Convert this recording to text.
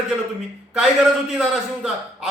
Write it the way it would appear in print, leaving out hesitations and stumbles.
केलं तुम्ही? काय गरज होती धाराशिव?